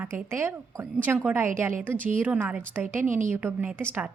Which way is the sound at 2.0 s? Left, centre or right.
Right.